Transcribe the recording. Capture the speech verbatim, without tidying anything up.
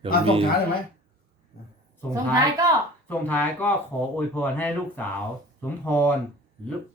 อ่ะส่งท้ายเลยไหม ส่ง ส่งท้าย ท้ายก็ ส่งท้ายก็ขออวยพรให้ลูกสาว สมพร